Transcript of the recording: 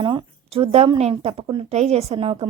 చూద్దాం, నేను తప్పకుండా ట్రై చేస్తాను. ఒక.